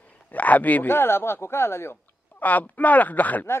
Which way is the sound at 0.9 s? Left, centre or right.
Left.